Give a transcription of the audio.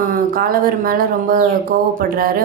காலவர் மேலே ரொம்ப கோவப்படுறாரு.